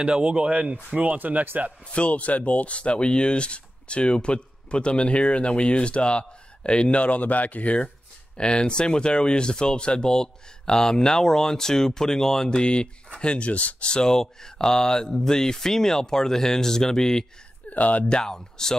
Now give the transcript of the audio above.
And we'll go ahead and move on to the next step. Phillips head bolts that we used to put them in here, and then we used a nut on the back of here. And same with there, we used the Phillips head bolt. Now we're on to putting on the hinges. So the female part of the hinge is going to be down. So